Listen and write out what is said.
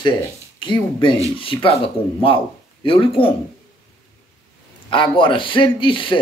Disser que o bem se paga com o mal, eu lhe como. Agora, se ele disser